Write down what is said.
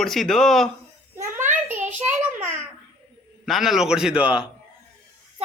ಕೊಡಿಸಿದ್ದು? ನಮ್ಮ ಆಂಟಿ ಶೈಲಮ್ಮ. ನಾನಲ್ವಾ ಕೊಡಿಸಿದ್ದು?